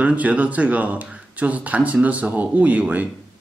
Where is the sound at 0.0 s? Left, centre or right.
Right.